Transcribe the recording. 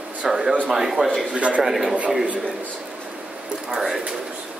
Sorry, that was my question, 'cause we got an Trying to email about the confuse me. minutes. All right.